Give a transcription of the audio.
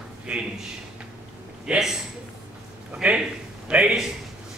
Finish. Yes? Okay? Ladies?